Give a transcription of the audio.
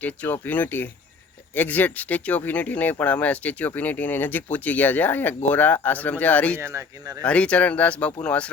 Statue of Unity, exact Statue of Unity નહીં, પણ અમે સ્ટેચ્યુ ઓફ યુનિટીની નજીક પહોંચી ગયા છે. અહીંયા ગોરા આશ્રમ છે, હરિચરણ દાસ બાપુનો આશ્રમ.